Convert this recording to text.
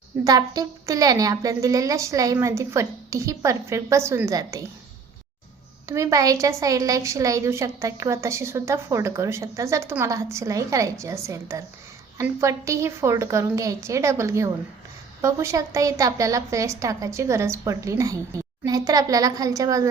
दापटीप दिल्याने आपल्याला दिलेल्या शिलाईमध्ये पट्टीही परफेक्ट बसून जाते. तुम्ही बाहेरच्या साईडला एक शिलाई देऊ शकता किंवा तशीसुद्धा फोल्ड करू शकता जर तुम्हाला हात शिलाई करायची असेल तर. आणि पट्टीही फोल्ड करून घ्यायची डबल घेऊन. बघू शकता, इथं आपल्याला प्रेस टाकायची गरज पडली नाही, नाहीतर आपल्याला खालच्या बाजूला.